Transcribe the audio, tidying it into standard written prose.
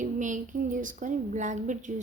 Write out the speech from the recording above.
Making చేసుకొని black bead use.